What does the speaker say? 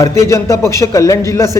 भारतीय जनता पक्ष कल्याण जिल्हा.